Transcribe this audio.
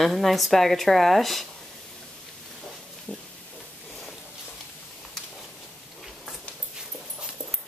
A nice bag of trash.